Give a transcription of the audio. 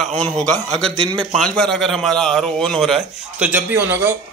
On होगा। अगर दिन में 5 बार अगर हमारा RO on हो रहा है तो जब भी ऑन होगा।